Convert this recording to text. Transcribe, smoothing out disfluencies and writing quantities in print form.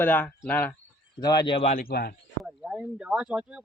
બધા. ના ના, જવા દે માલિક પાસે. દવા સોચવી.